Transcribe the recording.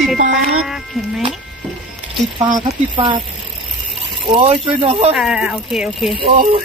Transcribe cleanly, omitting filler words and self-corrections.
ติดปาก เห็นไหม ติดปากครับติดปาก โอ้ยช่วยหน่อย โอเค โอเค โอ้ย